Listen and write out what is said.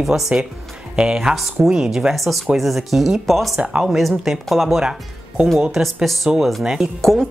Você rascunhe diversas coisas aqui e possa, ao mesmo tempo, colaborar com outras pessoas, né? E com